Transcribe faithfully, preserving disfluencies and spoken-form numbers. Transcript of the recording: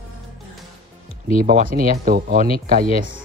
Di bawah sini ya tuh Onic K Y S.